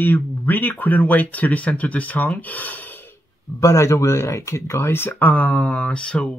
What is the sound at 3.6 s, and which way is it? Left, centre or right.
Speech, left.